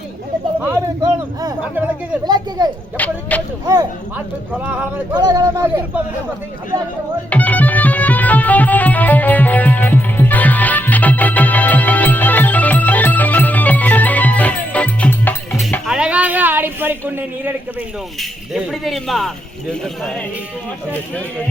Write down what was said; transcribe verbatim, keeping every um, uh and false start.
மாடு தோரணம், வண்ண விளக்குகள் விளக்குகள் எப்படி இருக்க வேண்டும்? பார்த்து கோலாகலமாக இருக்க கோலாகலமாக. வேண்டும். அழகாக ஆடிப்பாடி கொண்டு நீரெடுக்க வேண்டும். எப்படி தெரியுமா?